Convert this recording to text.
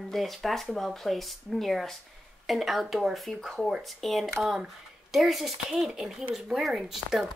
This basketball place near us, an outdoor, few courts, and there's this kid, and he was wearing just the